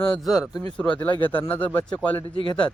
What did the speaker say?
जर तुम्ही सुरुवातीला घेताना जर बच्चे क्वालिटीचे घेतात.